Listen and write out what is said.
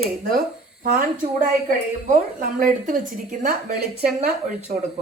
ഇത് പാൻ ചൂടായി കഴിയുമ്പോൾ നമ്മൾ എടുത്തു വെച്ചിരിക്കുന്ന വെളിച്ചെണ്ണ ഒഴിച്ചു കൊടുക്കുക.